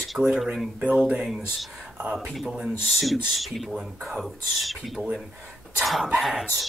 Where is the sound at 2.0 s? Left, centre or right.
Right.